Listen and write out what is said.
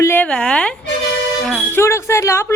లేవా? చూడు ఒకసారి లోపల.